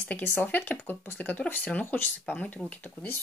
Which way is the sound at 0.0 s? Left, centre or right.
Left.